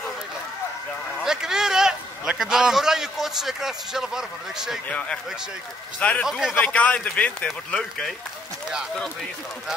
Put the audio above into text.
Lekker weer, hè? Lekker dan. Die oranje koorts krijgt ze zelf warm van, dat weet ik zeker. Ja, echt. Dat weet ik zeker. We zijn het doel WK in de winter, wordt leuk, hè? Ja. Dat we hier staan.